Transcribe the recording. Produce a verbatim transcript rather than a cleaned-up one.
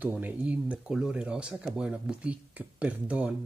In colore rosa. Cabot è una boutique per donne.